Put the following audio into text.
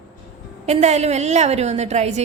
എന്തായാലും എല്ലാവരും ഒന്ന് ട്രൈ.